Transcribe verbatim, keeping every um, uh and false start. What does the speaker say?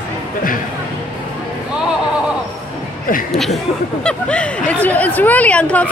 Oh. It's, it's really uncomfortable.